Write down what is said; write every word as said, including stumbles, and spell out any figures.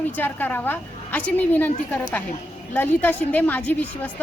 विचार करावा अशी मी विनंती करत आहे. ललिता शिंदे, माजी विश्वस्त.